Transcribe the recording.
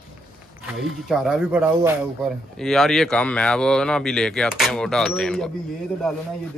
भाई चारा भी पड़ा हुआ है ऊपर। यार ये कम है, वो ना अभी लेके आते हैं, वो डालते हैं। अभी ये तो डालो ना, ये।